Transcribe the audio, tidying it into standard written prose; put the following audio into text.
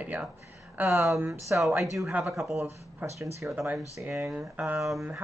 Idea. So I do have a couple of questions here that I'm seeing. How